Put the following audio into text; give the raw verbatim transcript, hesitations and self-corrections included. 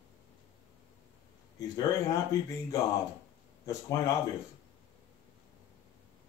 He's very happy being God. That's quite obvious.